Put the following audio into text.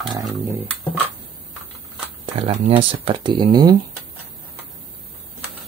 Nah, ini dalamnya seperti ini.